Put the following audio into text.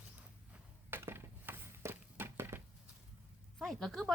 ไฟก็คือบ่